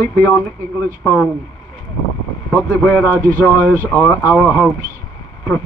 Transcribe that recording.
Beyond England's foam, but where our desires are our hopes.